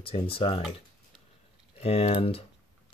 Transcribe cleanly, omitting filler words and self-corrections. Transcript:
It's inside. And